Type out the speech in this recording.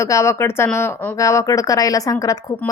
गावाकडं करायला संक्रांत खूप.